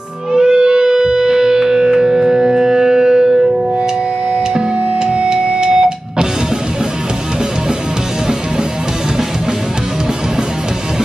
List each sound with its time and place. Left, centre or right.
0.4 s music: right
4.6 s music: right